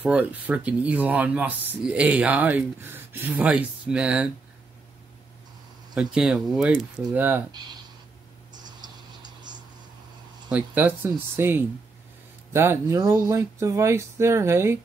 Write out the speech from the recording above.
For freaking Elon Musk's AI device, man. I can't wait for that. Like, that's insane. That Neuralink device there, hey?